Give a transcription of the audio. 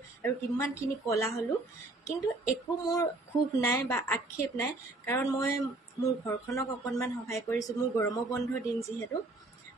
আৰু কিমানখিনি ক'লা হ'লোঁ। কিন্তু একো মোৰ ক্ষোভ নাই বা আক্ষেপ নাই, কাৰণ মই মোৰ ঘৰখনক অকণমান সহায় কৰিছোঁ, মোৰ গৰমৰ বন্ধ দিন যিহেতু।